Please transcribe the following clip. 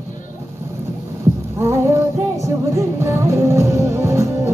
आयो रे शुभ दिन आयो।